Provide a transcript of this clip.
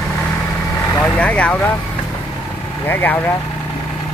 Rồi nhả gạo đó. Nhả gạo ra.